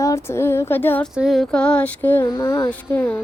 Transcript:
Artık, hadi artık aşkım aşkım.